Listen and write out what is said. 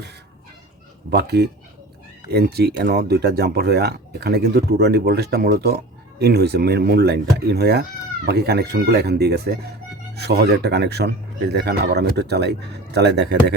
বাকি এনচি এনও দুইটা জাম্পার হইয়া এখানে কিন্তু 220 ভোল্টেজটা মূলত ইন হয়েছে, মেন মূল লাইনটা ইন হইয়া বাকি কানেকশনগুলো এখান দিয়ে গেছে। সহজ একটা কানেকশন। এই দেখান, আবার আমি একটু চালাই দেখা।